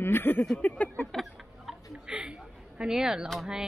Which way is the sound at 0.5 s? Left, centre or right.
Left.